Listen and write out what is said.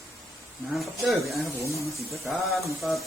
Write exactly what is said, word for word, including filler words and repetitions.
มาครับเด้อพี่ไอ้ครับผมมาสิบกันนะครับ